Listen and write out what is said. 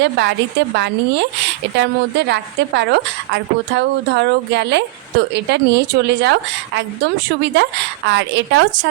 বাড়িতে বানিয়ে এটার মধ্যে রাখতে পারো। আর কোথাও ধরো গেলে তো এটা নিয়ে চলে যাও, একদম সুবিধা। আর এটাও।